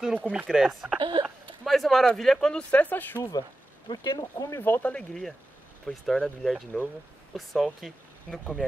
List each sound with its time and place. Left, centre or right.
0.5 s speech: centre
0.9 s speech: right
1.6 s speech: centre
2.7 s speech: left
3.2 s speech: left
4.6 s speech: left
4.9 s speech: centre